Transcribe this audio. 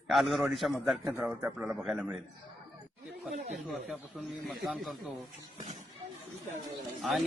अलगरवाडीच्या मतदार केंद्रावरती आपल्याला बघायला मिळेल. 35 वर्षापासून मी मतदान करतो आणि.